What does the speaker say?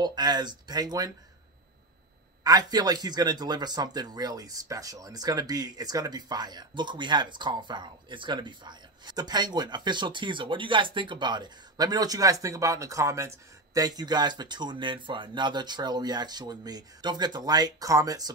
As Penguin, I feel like he's going to deliver something really special, and it's gonna be fire. Look who we have. It's Colin Farrell. It's gonna be fire. The Penguin official teaser. What do you guys think about it? Let me know what you guys think about it in the comments. Thank you guys for tuning in for another trailer reaction with me. Don't forget to like, comment, subscribe.